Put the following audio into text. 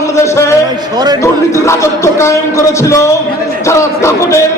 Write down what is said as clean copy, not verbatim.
বাংলাদেশে দুর্নীতির রাজত্ব কায়েম করেছিল, যারা দাপটের।